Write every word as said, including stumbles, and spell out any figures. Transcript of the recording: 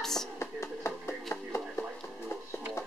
If it's okay with you, I'd like to do a small.